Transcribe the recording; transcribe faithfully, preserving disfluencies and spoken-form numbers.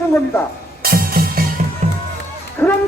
겁니다. 그런.